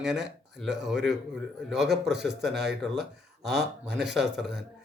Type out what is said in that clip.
അങ്ങനെ ഒരു ലോകപ്രശസ്തനായിട്ടുള്ള ആ മനഃശാസ്ത്രജ്ഞൻ.